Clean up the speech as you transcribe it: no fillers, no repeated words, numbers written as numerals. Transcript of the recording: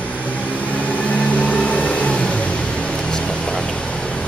It's not bad.